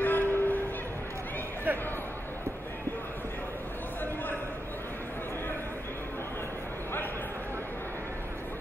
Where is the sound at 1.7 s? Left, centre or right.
Right.